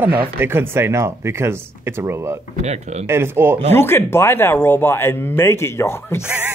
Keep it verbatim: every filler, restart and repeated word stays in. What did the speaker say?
Enough, it couldn't say no because it's a robot. Yeah, it could. And it's all No. You could buy that robot and make it yours.